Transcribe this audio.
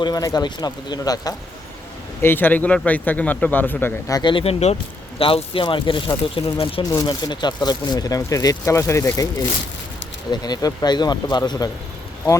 পরিমাণে কালেকশন আপনাদের জন্য রাখা। এই শাড়িগুলোর প্রাইস থাকে মাত্র 1200 টাকায়। ঢাকা এলিফেন্ট রোড, গাউসিয়া মার্কেটের সাথে হচ্ছে নূর ম্যানশন, নূর ম্যানশনের চারতলায় পূর্ণিমা শাড়ি। আমি একটা রেড কালার শাড়ি দেখাই, এই দেখেন, এটার প্রাইসও মাত্র 1200 টাকা।